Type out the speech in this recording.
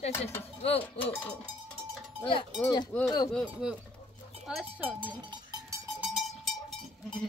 Wow, wow, wow. Yeah, yeah. Wow, wow, wow.